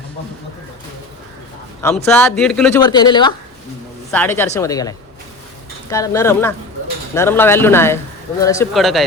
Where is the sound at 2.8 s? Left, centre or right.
Centre.